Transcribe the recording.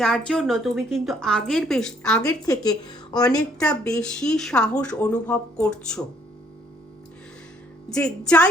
যার জন্য তুমি কিন্তু আগের থেকে অনেকটা বেশি সাহস অনুভব করছো যে যাই।